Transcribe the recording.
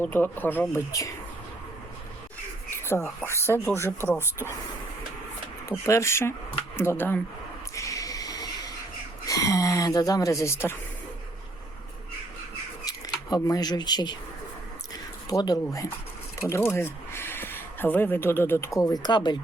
Буду робити. Так, все дуже просто. По-перше, додам резистор обмежуючий. По-друге, виведу додатковий кабель.